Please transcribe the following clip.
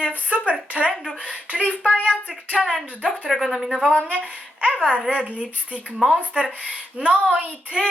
W super challenge'u, czyli w Pajacyk Challenge, do którego nominowała mnie Ewa Red Lipstick Monster. No i